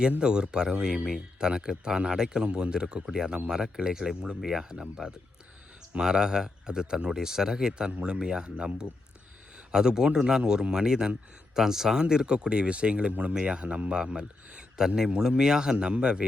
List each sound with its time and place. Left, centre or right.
0.2 s a man's voice: right
14.0 s a man's voice: centre